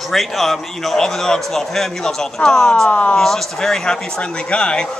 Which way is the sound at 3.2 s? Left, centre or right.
Centre.